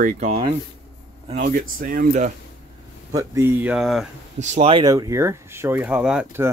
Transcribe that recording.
Brake on, and I'll get Sam to put the slide out here, show you how that